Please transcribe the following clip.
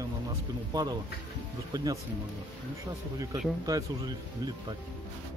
Она на спину падала, даже подняться не могла. Ну, сейчас вроде как пытается уже летать.